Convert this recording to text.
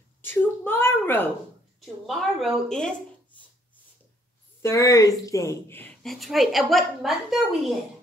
Tomorrow. Tomorrow is Thursday. That's right. And what month are we in?